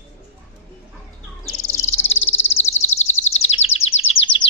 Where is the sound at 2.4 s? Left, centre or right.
Left.